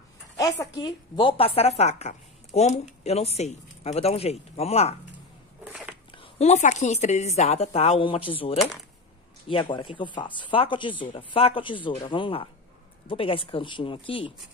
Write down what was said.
Essa aqui, vou passar a faca. Como? Eu não sei, mas vou dar um jeito. Vamos lá. Uma faquinha esterilizada, tá? Ou uma tesoura. E agora, o que que eu faço? Faca ou tesoura? Faca ou tesoura? Vamos lá. Vou pegar esse cantinho aqui.